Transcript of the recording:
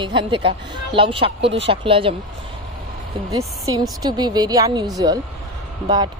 এখান থেকে লাউ শাক কদু শাক লয়ে যাম। This seems to be very unusual, but.